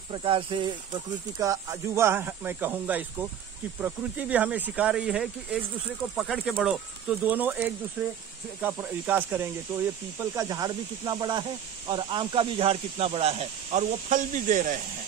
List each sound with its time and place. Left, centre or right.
0.1 s speech: right